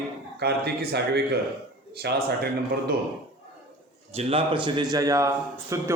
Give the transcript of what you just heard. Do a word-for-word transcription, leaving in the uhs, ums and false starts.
कार्तिकी सागवेकर, शाळा साठे नंबर दोन. जिल्हा परिषदेच्या या स्तुत्य.